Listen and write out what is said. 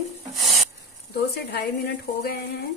2 से 2.5 मिनट हो गए हैं।